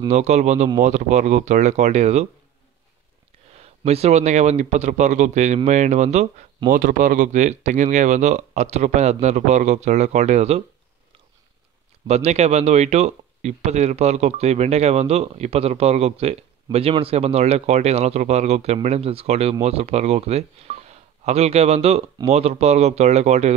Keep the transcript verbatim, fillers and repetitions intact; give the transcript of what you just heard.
Local ಬಂದು ಮೂವತ್ತು ರೂಪಾಯಿವರೆಗೂ ಹೋಗ್ತದೆ, ಒಳ್ಳೆ ಕ್ವಾಲಿಟಿ ಇರೋದು. ಮೈಸೂರು ಬದನೆಕಾಯಿ ಬಂದು ಇಪ್ಪತ್ತು ರೂಪಾಯಿವರೆಗೂ ಹೋಗ್ತದೆ. ನಿಂಬೆಹಣ್ಣು ಬಂದು ಮೂವತ್ತು ರೂಪಾಯಿವರೆಗೂ ಹೋಗ್ತದೆ. ತೆಂಗಿನಕಾಯಿ ಬಂದು ಹತ್ತು ರೂಪಾಯಿ ಹದಿನಾರು ರೂಪಾಯಿವರೆಗೂ ಹೋಗ್ತದೆ, ಒಳ್ಳೆ ಕ್ವಾಲಿಟಿ ಇರೋದು. ಬದನೆಕಾಯಿ ಬಂದು ವೈಟು ಇಪ್ಪತ್ತೈದು ರೂಪಾಯಿವರೆಗೂ ಹೋಗ್ತದೆ. ಬೆಂಡೆಕಾಯಿ ಬಂದು ಇಪ್ಪತ್ತು ರೂಪಾಯಿವರೆಗೂ ಹೋಗ್ತದೆ. ಬಜ್ಜಿ ಮೆಣಸಿನಕಾಯಿ ಬಂದು ಒಳ್ಳೆ ಕ್ವಾಲಿಟಿ ನಲ್ವತ್ತು ರೂಪಾಯಿವರೆಗೂ ಹೋಗ್ತದೆ. Medium size quality ಮೂವತ್ತು ರೂಪಾಯಿವರೆಗೂ ಹೋಗ್ತದೆ. ಹಾಗಲಕಾಯಿ ಬಂದು ಮೂವತ್ತು ರೂಪಾಯಿವರೆಗೂ ಹೋಗ್ತದೆ, ಒಳ್ಳೆ ಕ್ವಾಲಿಟಿ.